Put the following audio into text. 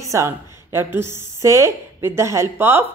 Sound. You have to say with the help of